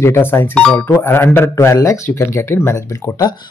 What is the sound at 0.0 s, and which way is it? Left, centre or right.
Speech, left.